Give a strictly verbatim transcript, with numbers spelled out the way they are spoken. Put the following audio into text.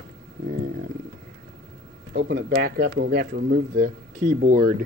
And open it back up, and we're gonna have to remove the keyboard.